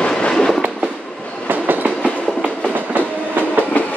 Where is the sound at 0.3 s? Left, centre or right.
Centre.